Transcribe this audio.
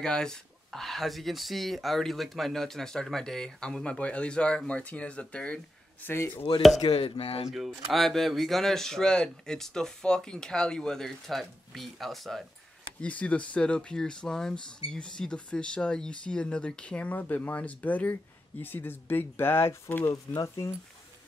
Guys, as you can see, I already licked my nuts and I started my day. I'm with my boy Elizar Martinez III. Say what is good, man. Let's go. Alright, bet we gonna shred. It's the fucking Cali weather type beat outside. You see the setup here, slimes. You see the fisheye. You see another camera, but mine is better. You see this big bag full of nothing.